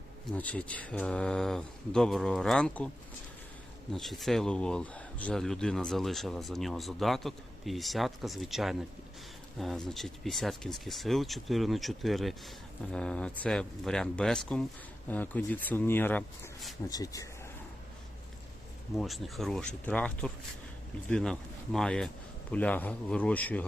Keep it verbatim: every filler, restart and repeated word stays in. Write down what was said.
Значить, е, доброго ранку. Значить, цей Ловол вже людина залишила за нього задаток. п'ятдесят, звичайно, е, значить, п'ятдесят кінських сил чотири на чотири. Е, Це варіант без ком- е, кондиціонера. Значить, мощний, хороший трактор. Людина має поля, вирощує.